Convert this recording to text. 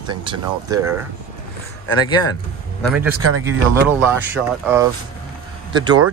Thing to note there. And again, let me just kind of give you a little last shot of the door.